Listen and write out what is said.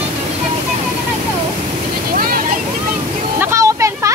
Naka-open pa?